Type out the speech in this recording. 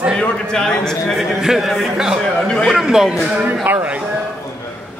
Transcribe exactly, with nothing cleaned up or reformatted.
New York Italians, Connecticut. There you go. What a moment. All right.